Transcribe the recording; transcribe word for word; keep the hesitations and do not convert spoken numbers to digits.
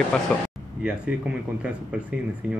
Pasó. Y así es como encontrar Supercine, señor.